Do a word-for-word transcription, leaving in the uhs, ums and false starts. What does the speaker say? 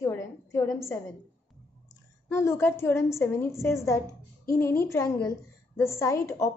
Theorem, theorem seven. Now look at theorem seven. It says that in any triangle, the side